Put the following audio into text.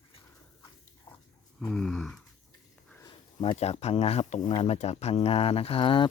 มาจากพังงาครับตกงานมาจากพังงานะครับ